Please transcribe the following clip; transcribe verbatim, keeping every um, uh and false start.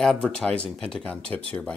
Advertising Pentagon tips here by